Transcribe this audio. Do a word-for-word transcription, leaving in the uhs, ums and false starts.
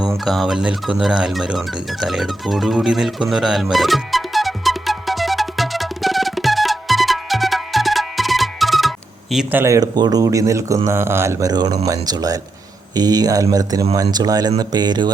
കാവൽ നിൽക്കുന്ന ഒരു ആൽമരമുണ്ട്. തലയെടുപ്പോടുകൂടി നിൽക്കുന്ന ഒരു ആൽമരം. ഈ തലയെടുപ്പോടുകൂടി നിൽക്കുന്ന ആൽമരമാണ് മഞ്ജുളാൽ. ഈ ആൽമരത്തിന് മഞ്ജുളാൽ എന്ന പേര്.